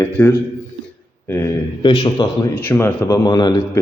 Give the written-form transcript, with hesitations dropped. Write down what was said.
Metr. 5 otaqlı 2 mərtəbə monolit.